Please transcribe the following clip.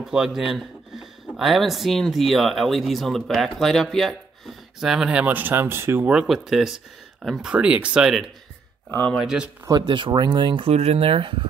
Plugged in. I haven't seen the LEDs on the back light up yet because I haven't had much time to work with this. I'm pretty excited. I just put this ring they included in there.